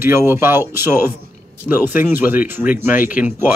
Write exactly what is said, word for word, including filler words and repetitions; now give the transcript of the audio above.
Video about sort of little things, whether it's rig making, whatever.